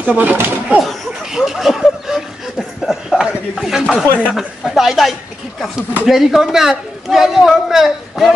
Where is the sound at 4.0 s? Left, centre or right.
Left.